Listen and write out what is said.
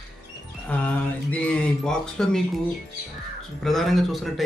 ఇది బాక్స్లో మీకు ప్రధానంగా చూసినట్టయితే.